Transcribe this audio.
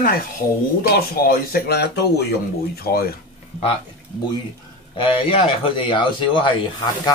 係好多菜式咧都會用梅菜啊，因為佢哋有少係客家。